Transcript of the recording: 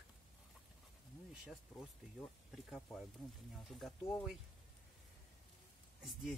Ну и сейчас просто ее прикопаю. Грунт у меня уже готовый. Здесь.